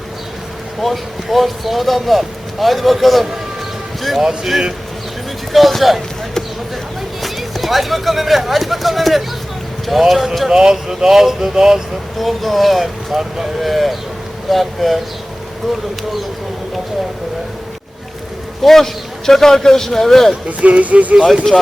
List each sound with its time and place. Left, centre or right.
0.8 s speech: centre
7.2 s speech: centre
10.5 s speech: centre
12.2 s speech: centre
18.6 s a man's voice: centre
20.6 s speech: right